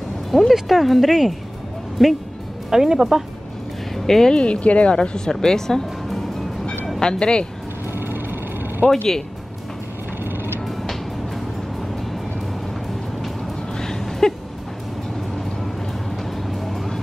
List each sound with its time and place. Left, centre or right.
0.3 s speech: centre
2.7 s speech: centre
3.9 s speech: centre
4.4 s speech: left
4.9 s speech: centre
7.0 s speech: centre
7.9 s vehicle: right
10.6 s music: centre
13.7 s a sound: centre
16.4 s music: centre